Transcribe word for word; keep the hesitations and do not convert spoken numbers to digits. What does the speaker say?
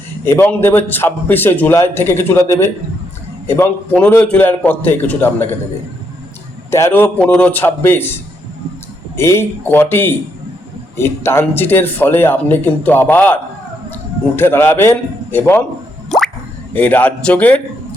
এবং দেবে ছাব্বিশে জুলাই থেকে কিছুটা দেবে এবং পনেরোই জুলাইয়ের পর থেকে কিছুটা আপনাকে দেবে। তেরো, পনেরো, ছাব্বিশ এই কটি এই ট্রানজিটের ফলে আপনি কিন্তু আবার উঠে দাঁড়াবেন এবং এই রাজযোগের।